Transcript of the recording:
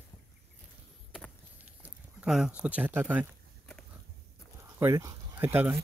あかんよ。そっち入ったらあかんよ。これで入ったらあかんよ。